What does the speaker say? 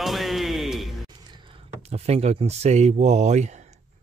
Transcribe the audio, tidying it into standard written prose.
I think I can see why.